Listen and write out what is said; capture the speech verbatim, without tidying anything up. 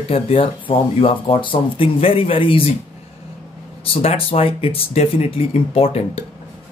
है, there from you have got something very very easy. So that's why it's definitely important.